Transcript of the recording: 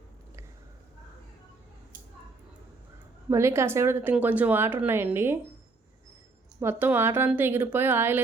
మళ్ళీ కాసేపు ఇంకొంచెం వాటర్ ఉన్నాయండి. మొత్తం వాటర్ అంతా ఎగిరిపోయి ఆయిల్.